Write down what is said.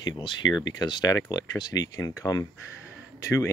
Cables here because static electricity can come to